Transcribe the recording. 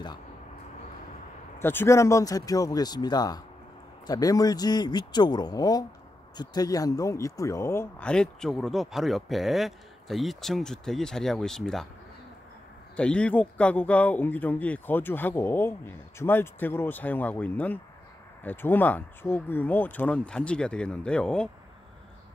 자, 주변 한번 살펴보겠습니다. 자, 매물지 위쪽으로 주택이 한 동 있고요. 아래쪽으로도 바로 옆에 2층 주택이 자리하고 있습니다. 자, 7가구가 옹기종기 거주하고 주말주택으로 사용하고 있는 조그마한 소규모 전원 단지가 되겠는데요.